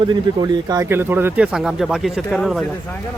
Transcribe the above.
पद्धतीने पिकवली, काय केलं, थोडंसं ते सांगा आमच्या बाकी शेतकऱ्यांना पाहिजे. सांगा ना.